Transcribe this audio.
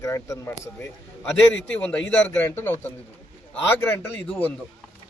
Grant ತಂದು ಮಾಡಿಸಿದ್ವಿ. ಅದೇ ರೀತಿ ಒಂದು ಐದಾರು ಗ್ರಾಂಟ್ ನಾವು ತಂದಿದ್ವಿ. ಆ ಗ್ರಾಂಟಲ್ಲಿ ಇದು ಒಂದು.